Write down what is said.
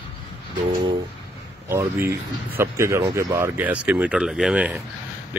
दो और भी सबके घरों के बाहर गैस के मीटर लगे हुए हैं।